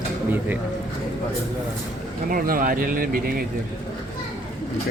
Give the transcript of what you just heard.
Beef. നമ്മളൊന്ന് വാരിയലിന് ബിരിയാണി കഴിച്ചത്.